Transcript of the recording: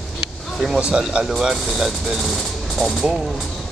Fuimos al lugar del ombú.